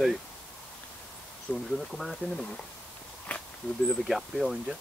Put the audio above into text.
Sun's going to come out in a minute. There's a bit of a gap behind you.